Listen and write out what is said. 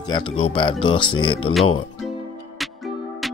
Got to go by thus said the Lord.